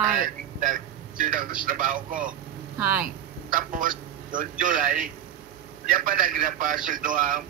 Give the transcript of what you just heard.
Sweldo sa trabaho ko. Hay. Tapos, noong July, yan pa na ginapasweldo ang